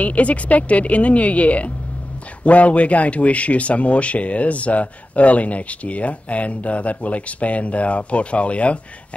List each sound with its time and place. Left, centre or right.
0.0 s speech: left